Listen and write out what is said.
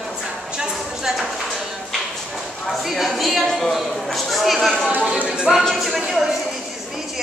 Сейчас подождать этот Сидите. А что сидите? Вам нечего делать, сидите, извините.